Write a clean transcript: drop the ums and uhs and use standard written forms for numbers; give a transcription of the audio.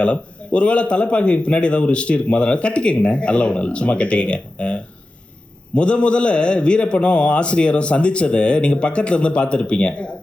ஒருவேளை தலைப்பாகைக்கு பின்னாடி ஏதாவது ஒரு ஹிஸ்ட்ரி இருக்குமா? அதனால கட்டிக்கங்கண்ணே, அதெல்லாம் ஒன்றும் இல்லை, சும்மா கட்டிக்கங்க. முதல்ல வீரப்பனும் ஆசிரியரும் சந்திச்சதை நீங்கள் பக்கத்துல இருந்து பார்த்துருப்பீங்க.